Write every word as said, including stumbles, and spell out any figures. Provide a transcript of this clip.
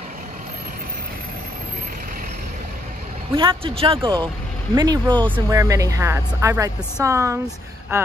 We have to juggle many roles and wear many hats. I write the songs. Uh,